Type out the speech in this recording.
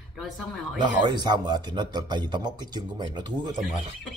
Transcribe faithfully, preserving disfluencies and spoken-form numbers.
Rồi xong rồi hỏi. Nó hỏi sao mệt thì nó tại vì tao móc cái chân của mày nó thúi quá tao mệt.